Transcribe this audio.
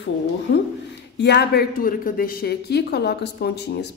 Forro. E a abertura que eu deixei aqui, coloco as pontinhas.